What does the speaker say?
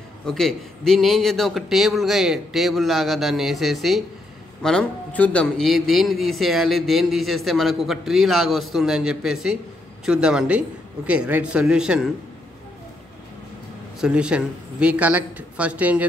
Okay, దీన్ని ఏం చేద్దాం, ఒక టేబుల్ లాగా దాన్ని వేసేసి మనం చూద్దాం, దేన్ని తీసేయాలి, దేన్ని తీసేస్తే మనకు ఒక ట్రీ లాగా వస్తుంది అని చెప్పేసి చూద్దామండి. Okay, right, solution we collect first ఏం చేద్దాం.